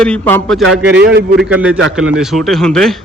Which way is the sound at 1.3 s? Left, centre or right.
Centre.